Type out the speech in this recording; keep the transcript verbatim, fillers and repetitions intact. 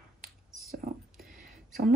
So, so I'm